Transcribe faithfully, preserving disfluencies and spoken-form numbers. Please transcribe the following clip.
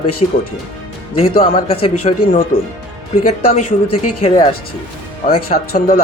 বেশি কঠিন, যেহেতু আমার কাছে বিষয়টি নতুন। ক্রিকেট তো আমি শুরু থেকেই খেলে আসছি, অনেক স্বাচ্ছন্দ্য।